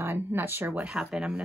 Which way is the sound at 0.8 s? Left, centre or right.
Centre.